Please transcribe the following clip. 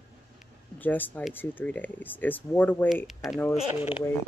Just like 2-3 days. It's water weight. I know it's water weight.